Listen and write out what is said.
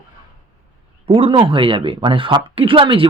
পূর্ণ হয়ে যাবে, মানে সব কিছু আমি জীবন।